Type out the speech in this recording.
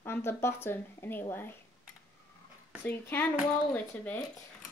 On the bottom, anyway. So you can roll it a bit.